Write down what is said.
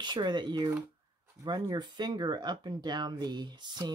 Make sure that you run your finger up and down the seam.